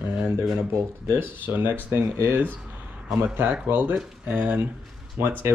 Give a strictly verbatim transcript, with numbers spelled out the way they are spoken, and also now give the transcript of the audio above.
And they're gonna bolt this. So next thing is I'm gonna tack weld it, and once it